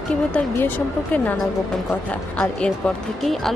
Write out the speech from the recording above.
ও তার বিয়ে সম্পর্কে নানা গোপন কথা। আর এরপর থেকেই।